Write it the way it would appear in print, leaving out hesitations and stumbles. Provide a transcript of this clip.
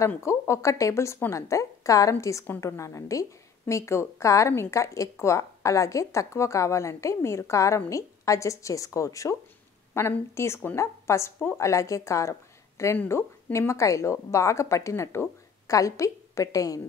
కారంకు 1 table spoon అంత కారం తీసుకుంటున్నానండి. మీకు కారం ఇంకా ఎక్కువ అలాగే తక్కువ కావాలంటే మీరు కారంని అడ్జస్ట్ చేసుకోవచ్చు. మనం తీసుకున్న పసుపు అలాగే కారం రెండు నిమ్మకాయలో బాగా పట్టినట్టు కలిపి పెట్టేయండి.